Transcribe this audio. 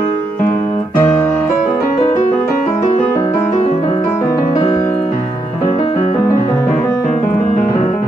(no speech)